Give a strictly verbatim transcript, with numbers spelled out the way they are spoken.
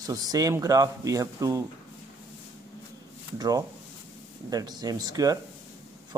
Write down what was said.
So same graph we have to draw, that same square.